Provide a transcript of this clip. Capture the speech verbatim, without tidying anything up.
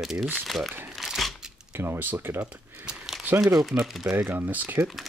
That is, but you can always look it up. So I'm gonna open up the bag on this kit.